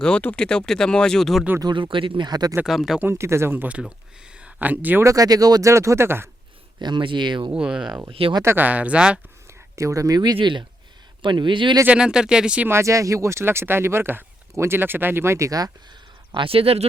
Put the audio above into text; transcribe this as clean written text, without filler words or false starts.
गवत उपटिता उपटिता मवा जीव धूर धूर धूर धूर करीत मी हातातलं काम टाकून तिथं जाऊन बसलो. आणि जेवढं का ते गवत जळत होतं का, म्हणजे हे होतं का जाळ, तेवढं मी विजविलं. पण विजविल्याच्या नंतर त्या दिवशी माझ्या ही गोष्ट लक्षात आली बरं का. कोणची लक्षात आली माहिती का? असे जर.